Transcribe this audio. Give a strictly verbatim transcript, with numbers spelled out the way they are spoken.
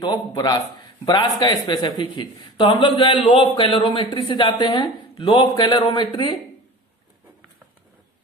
Of brass, brass का specific heat. तो हम लोग जो है law of calorimetry से जाते हैं। Law of calorimetry.